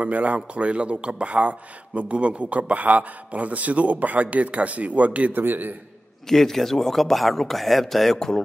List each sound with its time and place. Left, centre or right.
0.0 s a man's voice: right
5.4 s a man's voice: right
6.2 s speech: centre